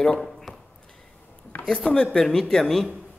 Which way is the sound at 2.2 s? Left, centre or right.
Centre.